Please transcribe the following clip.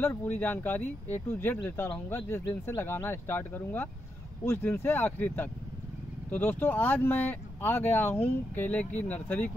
पूरी जानकारी A to Z देता रहूँगा, जिस दिन से लगाना स्टार्ट करूँगा उस दिन से आखिरी तक। तो दोस्तों आज मैं आ गया हूँ केले की नर्सरी।